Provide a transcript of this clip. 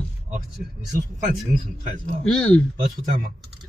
哦，这你是换乘很快是吧？嗯。不要出站吗？